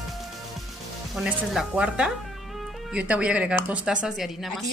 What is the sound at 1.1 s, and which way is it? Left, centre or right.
A woman's voice, centre.